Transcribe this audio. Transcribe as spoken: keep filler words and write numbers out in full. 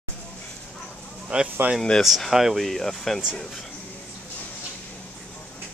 I find this highly offensive.